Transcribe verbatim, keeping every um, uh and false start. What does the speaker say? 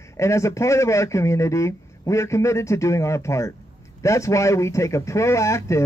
And as a part of our community, we are committed to doing our part. That's why we take a proactive